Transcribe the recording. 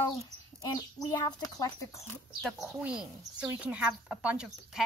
And we have to collect the queen so we can have a bunch of pet.